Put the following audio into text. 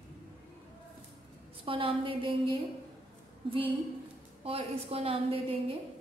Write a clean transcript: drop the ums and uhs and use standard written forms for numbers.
इसको नाम दे देंगे V और इसको नाम दे देंगे।